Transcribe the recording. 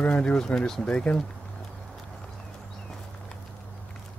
What we're going to do is we're going to do some bacon.